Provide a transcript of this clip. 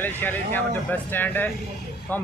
46 यहाँ पर जो बस स्टैंड है तो हम।